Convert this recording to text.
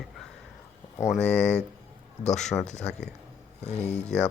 অনেক দর্শনার্থী থাকে। এই যে।